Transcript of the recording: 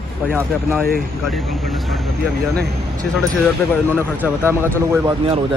और यहाँ पे अपना ये गाड़ी काम करना स्टार्ट कर दिया भैया ने। 6-6.5 हज़ार रुपये इन्होंने खर्चा बताया, मगर चलो कोई बात नहीं यार, हो जाए।